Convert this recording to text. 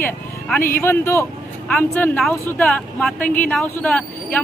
आणि even though आमचं नावसुद्धा मातंगी नावसुद्धा या.